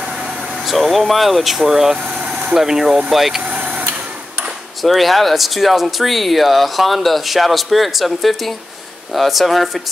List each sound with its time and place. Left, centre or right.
0.0 s vehicle: centre
0.7 s speech: centre
2.1 s vehicle: centre
2.5 s speech: centre
3.4 s vehicle: right
4.8 s speech: centre